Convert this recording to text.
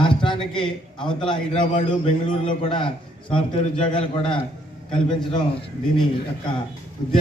రాష్ట్రానికి అవతల హైదరాబాదు, బెంగళూరులో కూడా సాఫ్ట్వేర్ ఉద్యోగాలు కూడా కల్పించడం దీని యొక్క ఉద్దేశం.